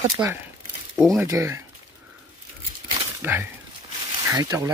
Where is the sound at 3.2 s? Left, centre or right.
Centre.